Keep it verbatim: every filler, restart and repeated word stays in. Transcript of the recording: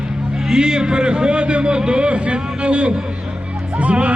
І переходимо до фіналу змагань.